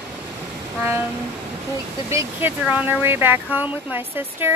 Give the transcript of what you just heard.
The big kids are on their way back home with my sister.